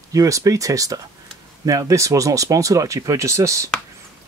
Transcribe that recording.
USB tester. Now this was not sponsored, I actually purchased this.